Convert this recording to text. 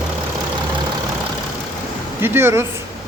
Gidiyoruz.